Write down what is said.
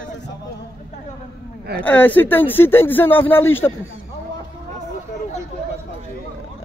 É, se tem 19 na lista, pô. Eu quero ver como vai fazer.